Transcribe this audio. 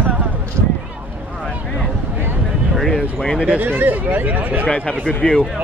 There it is, way in the distance. Those guys have a good view.